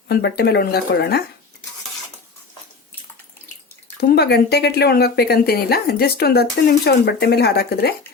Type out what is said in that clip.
ಒಂದು ಬಟ್ಟೆ ಮೇಲೆ ಒಣಗಾಕೊಳ್ಳೋಣ. ತುಂಬ ಗಂಟೆಗಟ್ಟಲೆ ಒಣಗಾಕ್ಬೇಕಂತೇನಿಲ್ಲ, ಜಸ್ಟ್ ಒಂದು 10 ನಿಮಿಷ ಒಂದು ಬಟ್ಟೆ ಮೇಲೆ ಹಾರಾಕಿದ್ರೆ.